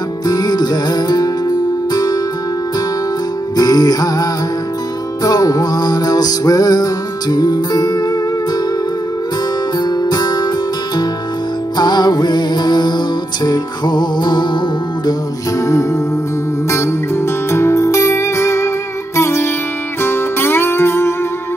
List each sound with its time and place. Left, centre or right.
0.3 s music: left
3.5 s music: left
9.8 s music: left
11.7 s music: left
15.5 s music: left